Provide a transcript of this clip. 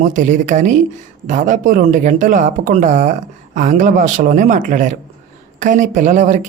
తెలియదు కానీ దాదాపు 2 గంటలు ఆపకుండా ఆంగ్ల భాషలోనే మాట్లాడారు. కానీ పిల్లలెవరికి.